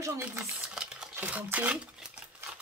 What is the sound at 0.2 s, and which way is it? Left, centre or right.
Speech, right.